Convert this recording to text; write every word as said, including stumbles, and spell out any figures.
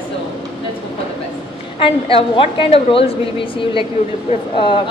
So let's hope for the best. And uh, what kind of roles will we see? Like you uh,